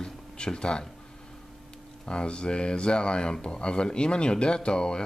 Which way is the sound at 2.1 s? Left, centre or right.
Left.